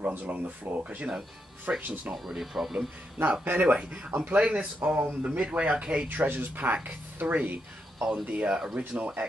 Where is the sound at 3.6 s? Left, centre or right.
Right.